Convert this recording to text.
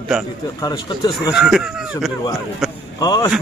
Qqar-ac qa tas-d ɣa ducembir waɛri.